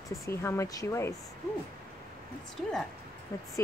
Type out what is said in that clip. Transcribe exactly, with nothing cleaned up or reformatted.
To see how much she weighs. Ooh, let's do that. Let's see.